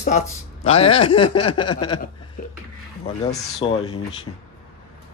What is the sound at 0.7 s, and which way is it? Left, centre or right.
Speech, centre.